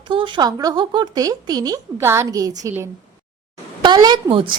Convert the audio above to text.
সংগ্রহ করতে তিনি গান গেয়েছিলেন। পালক।